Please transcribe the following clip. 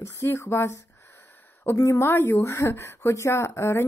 Всіх вас обнімаю, хоча раніше.